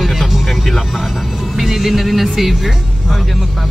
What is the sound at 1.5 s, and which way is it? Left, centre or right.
Speech, centre.